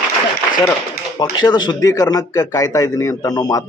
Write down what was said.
Sir, ಪಕ್ಷದ ಶುದ್ಧೀಕರಣಕ್ಕೆ ಕಾಯ್ತಾ ಇದ್ದೀನಿ ಅಂತ ಅನ್ನೋ ಮಾತು.